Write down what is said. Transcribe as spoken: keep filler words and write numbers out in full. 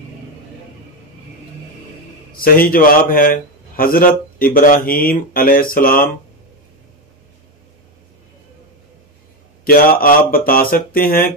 सही जवाब है हज़रत इब्राहीम अलैहिस्सलाम। क्या आप बता सकते हैं?